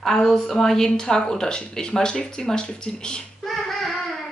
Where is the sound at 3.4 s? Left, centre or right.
Centre.